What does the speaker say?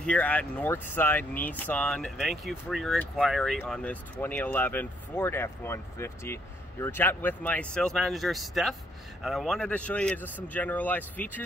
Here at Northside Nissan, thank you for your inquiry on this 2011 Ford F-150. You were chatting with my sales manager, Steph, and I wanted to show you just some generalized features.